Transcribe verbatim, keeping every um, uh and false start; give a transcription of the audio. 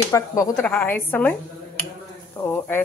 पक बहुत रहा है इस समय, तो।